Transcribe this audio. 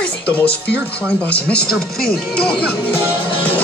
The most feared crime boss, Mr. Big.